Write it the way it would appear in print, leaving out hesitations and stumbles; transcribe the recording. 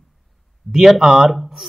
There are